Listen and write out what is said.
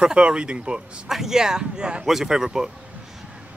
Prefer reading books? Yeah. What's your favorite book?